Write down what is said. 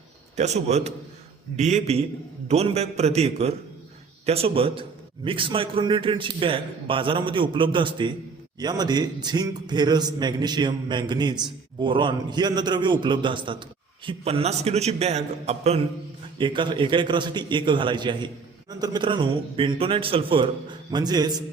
त्यासोबत DAP 2 bag प्रति acre. त्यासोबत मिक्स मायक्रोन्युट्रिएंटची बॅग बाजारामध्ये उपलब्ध असते. यामध्ये zinc, ferrous, magnesium, manganese, boron ही अन्नद्रव्ये उपलब्ध असतात. ही 50 किलोची बॅग आपण एका एका एकरासाठी एक घालायची आहे. नंतर मित्रांनो, बेंटोनाइट सल्फर म्हणजेच.